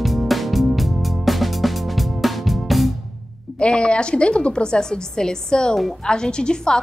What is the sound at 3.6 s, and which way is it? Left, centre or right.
A woman's voice, left.